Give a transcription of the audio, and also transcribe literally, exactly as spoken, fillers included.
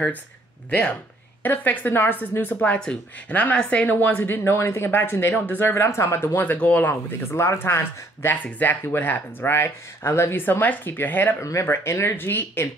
Hurts them. It affects the narcissist's new supply too. And I'm not saying the ones who didn't know anything about you and they don't deserve it. I'm talking about the ones that go along with it, because a lot of times that's exactly what happens, right? I love you so much. Keep your head up. And remember, energy and